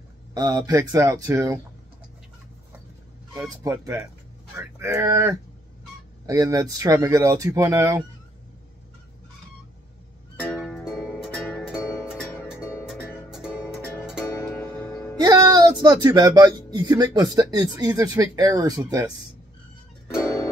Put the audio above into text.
Picks out too. Let's put that right there. Again, let's try my good old 2.0. Yeah, that's not too bad, but you can make mistakes. It's easier to make errors with this.